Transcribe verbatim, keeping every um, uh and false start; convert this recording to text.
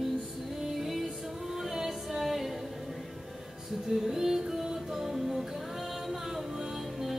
生それさえ捨てることも構わない。